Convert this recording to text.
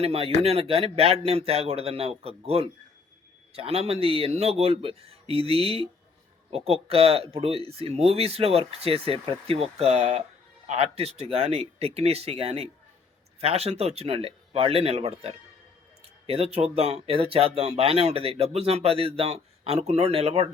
మా యూనియన్కి కానీ bad name తేకూడదన్న ఒక గోల్. చాలామంది ఎన్నో గోల్. ఇది ఒక్కొక్క ఇప్పుడు మూవీస్లో వర్క్ చేసే ప్రతి ఒక్క ఆర్టిస్ట్ కానీ టెక్నీషియన్ కానీ ఫ్యాషన్తో వచ్చిన వాళ్ళే, వాళ్ళే నిలబడతారు. ఏదో చూద్దాం, ఏదో చేద్దాం, బాగానే ఉంటుంది, డబ్బులు సంపాదిద్దాం అనుకున్నోడు నిలబడ్డు.